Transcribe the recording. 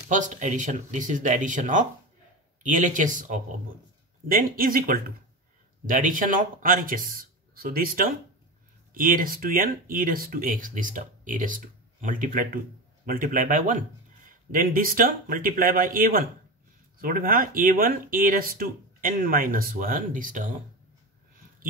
First addition, this is the addition of LHS of above. Then is equal to the addition of RHS. So this term a raised to n e raised to x, this term a raised to multiply by 1. Then this term multiply by a1. So what do we have? A1 a raised to n minus 1, this term.